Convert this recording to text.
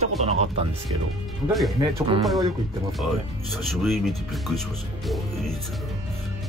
たことなかったんですけど。確かにね、チョコパイはよく行ってますよね。はい、久しぶりに見てびっくりしました。もういいですね。